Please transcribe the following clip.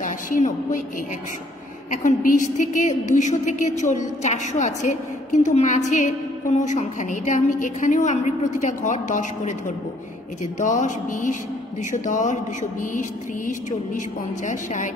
80, 90, 100। এখন 20 থেকে 200 থেকে 400 আছে, কিন্তু মাঝে কোনো সংখ্যা নেই। এটা আমি এখানেও আমরা প্রতিটা ঘর 10 করে ধরবো। এই যে 10, 20, 210, 220, 30, 40, 50, 60।